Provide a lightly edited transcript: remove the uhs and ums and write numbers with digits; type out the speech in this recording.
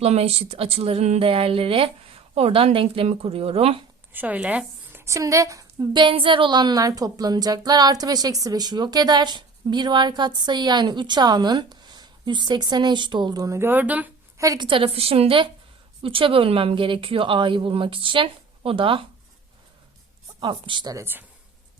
Toplama eşit açılarının değerleri. Oradan denklemi kuruyorum. Şöyle. Şimdi benzer olanlar toplanacaklar. Artı 5 eksi 5'i yok eder. 1 var katsayı, yani 3A'nın 180'e eşit olduğunu gördüm. Her iki tarafı şimdi 3'e bölmem gerekiyor A'yı bulmak için. O da 60 derece.